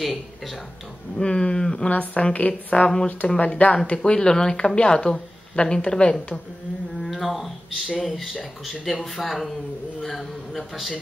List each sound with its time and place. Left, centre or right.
1.1 s speech: left
1.9 s a woman's voice: left
3.8 s speech: left
7.0 s speech: centre